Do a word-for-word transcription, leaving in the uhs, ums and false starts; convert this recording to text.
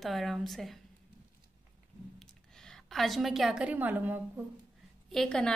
आराम से। आज मैं क्या करी मालूम आपको, एक अनार।